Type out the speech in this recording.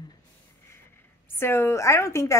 So I don't think that